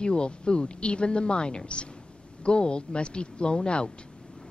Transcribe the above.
Fuel, food, even the miners. Gold must be flown out.